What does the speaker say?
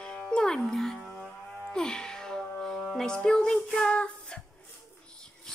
No, I'm not. Nice building stuff.